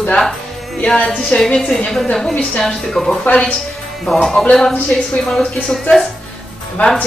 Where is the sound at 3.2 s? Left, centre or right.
Left.